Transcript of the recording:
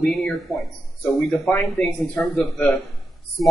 Linear points. So we define things in terms of the small.